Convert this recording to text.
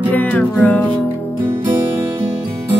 And roll.